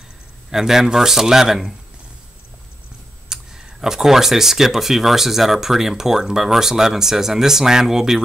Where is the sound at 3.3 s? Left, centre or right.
Centre.